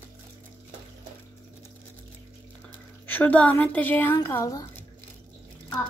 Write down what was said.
Şurada Ahmet'le Ceyhan kaldı.